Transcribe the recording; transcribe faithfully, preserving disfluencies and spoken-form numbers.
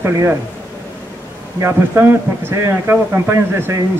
Solidario. Y apostamos porque se lleven a cabo campañas de